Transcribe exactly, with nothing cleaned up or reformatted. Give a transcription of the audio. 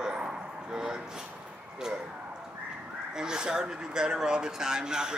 Good, good, good. And we're starting to do better all the time. Not